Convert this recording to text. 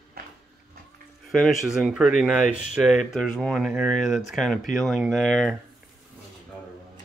Finish is in pretty nice shape. There's one area that's kind of peeling there.